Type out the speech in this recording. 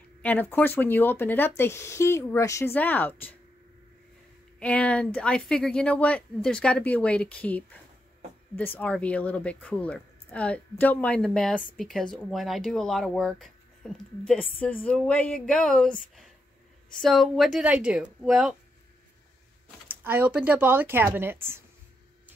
And of course, when you open it up, the heat rushes out. And I figured, you know what? There's got to be a way to keep this RV a little bit cooler. Don't mind the mess, because when I do a lot of work, this is the way it goes. So what did I do? Well, I opened up all the cabinets.